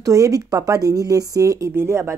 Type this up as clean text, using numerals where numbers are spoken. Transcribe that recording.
Toyebi papa Denis Lessie, ebele ya bato.